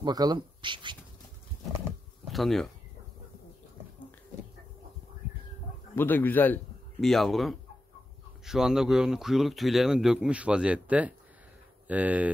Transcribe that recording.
Bakalım. Pişt, pişt. Utanıyor. Bu da güzel bir yavru. Şu anda kuyruk tüylerini dökmüş vaziyette.